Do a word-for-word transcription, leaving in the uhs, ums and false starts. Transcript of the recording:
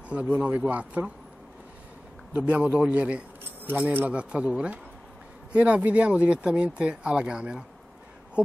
Una duecentonovantaquattro, dobbiamo togliere l'anello adattatore e la avvitiamo direttamente alla camera.